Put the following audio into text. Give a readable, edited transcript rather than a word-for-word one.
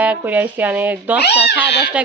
করে আইছি, মানে 10টা 10:30।